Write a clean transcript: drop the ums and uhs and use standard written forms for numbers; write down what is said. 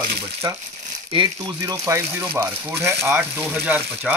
दुपट्टा 82050 bar code है, 8 2050।